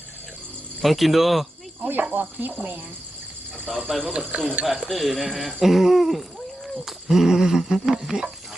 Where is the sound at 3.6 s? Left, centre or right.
Centre.